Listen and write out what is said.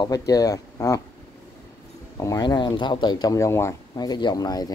Phải chê rồi ha. Còn máy nó em tháo từ trong ra ngoài. Mấy cái dòng này thì.